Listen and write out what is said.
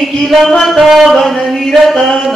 ನಿಖಿಲ ಮತಾವನ ನಿರತ.